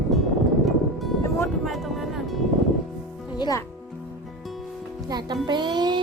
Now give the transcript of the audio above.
ไปมุดทำไมตรงนั้นน่ะ อย่างนี้แหละ อยากจำเป็